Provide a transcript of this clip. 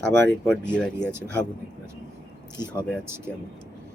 আবার এরপর বিয়ে বাড়ি আছে, ভাবুন একবার কী হবে আজকে আমার।